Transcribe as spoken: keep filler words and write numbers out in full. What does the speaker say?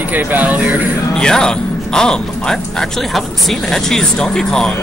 D K battle here. Yeah. Um, I actually haven't seen Etchi's Donkey Kong.